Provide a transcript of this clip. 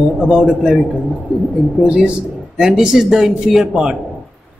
Above the clavicle encloses, and this is the inferior part.